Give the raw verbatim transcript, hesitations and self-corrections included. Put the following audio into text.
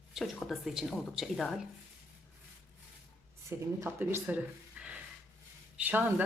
Çocuk odası için oldukça ideal. Sevimli tatlı bir sarı. Şu anda.